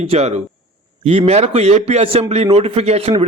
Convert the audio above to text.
ఈ మేరకు AP assembly notification.